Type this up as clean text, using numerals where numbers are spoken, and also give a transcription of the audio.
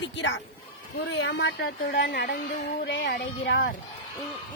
இருக்கிறார். குரு ஏமாற்றத்துடன் நடந்து ஊரை அடைகிறார்.